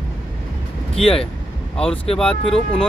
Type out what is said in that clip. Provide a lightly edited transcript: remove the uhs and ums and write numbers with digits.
किया और उसके बाद फिर उन्होंने।